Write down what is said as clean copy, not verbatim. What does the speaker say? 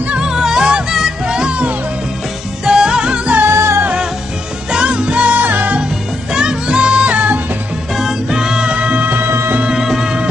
No other, no, no love, no love, no love, no love.